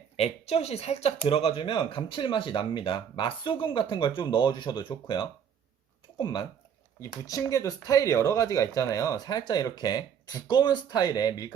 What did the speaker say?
액젓이 살짝 들어가주면 감칠맛이 납니다. 맛소금 같은 걸 좀 넣어주셔도 좋고요. 조금만. 이 부침개도 스타일이 여러 가지가 있잖아요. 살짝 이렇게 두꺼운 스타일의 밀가루.